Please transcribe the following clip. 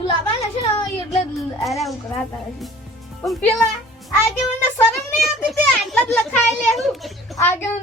લાવવાના છે ને એટલે અરે ઉકળાતા હશે. પણ પેલા આગેવાનને શરમ નહીં આવતી, તે આટલા જ લખાય લે. આગેવાન.